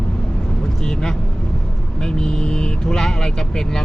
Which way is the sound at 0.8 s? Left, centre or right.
Centre.